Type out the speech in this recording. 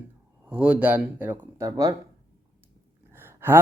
হুদান এরকম। তারপর হা।